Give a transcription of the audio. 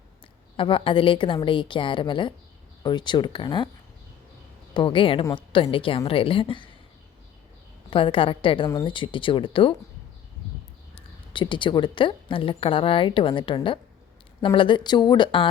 അപ്പോൾ അതിലേക്ക് നമ്മുടെ ഈ ക്യാരമൽ ഒഴിച്ചു കൊടുക്കുകയാണ്. പുകയാണ് മൊത്തം എന്റെ ക്യാമറയിൽ. അപ്പോൾ അത് കറക്റ്റായിട്ട് നമ്മളൊന്ന് ചുറ്റിച്ചു കൊടുത്തു. ചുറ്റിച്ചു കൊടുത്ത് നല്ല കളറായിട്ട് വന്നിട്ടുണ്ട്. നമ്മളത് ചൂട്.